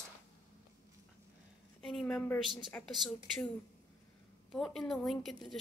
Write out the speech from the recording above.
Any member since episode 2. Vote in the link in the